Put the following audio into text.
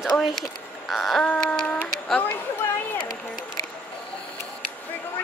Over here. Over here where I am. Right here. Over.